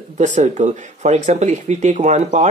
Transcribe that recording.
the circle. For example, if we take one part,